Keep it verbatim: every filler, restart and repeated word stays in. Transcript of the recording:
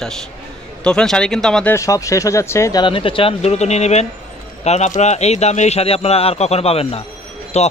তো ফ্রেন্ড, শাড়ি কিন্তু আমাদের সব শেষ হয়ে যাচ্ছে, যারা নিতে চান দ্রুত নিয়ে নেবেন, কারণ আপনারা এই দামে এই শাড়ি আপনারা আর কখনো পাবেন না। তো।